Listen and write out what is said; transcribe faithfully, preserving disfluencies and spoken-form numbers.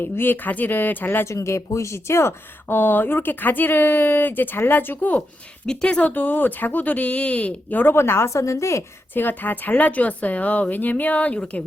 위에 가지를 잘라준 게 보이시죠? 어, 이렇게 가지를 이제 잘라주고 밑에서도 자구들이 여러 번 나왔었는데 제가 다 잘라주었어요. 왜냐면 이렇게.